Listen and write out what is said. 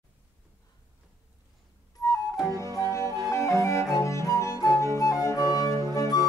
(no speech)